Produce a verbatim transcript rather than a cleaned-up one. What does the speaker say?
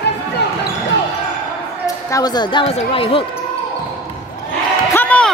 That was a that was a right hook. Come on.